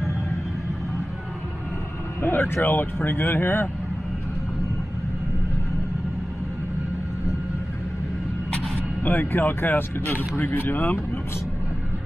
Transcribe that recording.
Well, their trail looks pretty good here. I think Kalkaska does a pretty good job. Oops.